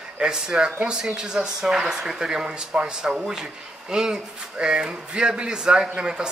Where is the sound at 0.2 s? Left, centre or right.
Centre.